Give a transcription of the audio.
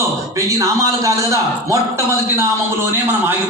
1000 నామాలు కాదు కదా, మొట్టమొదటి నామములోనే మనం ఆగి.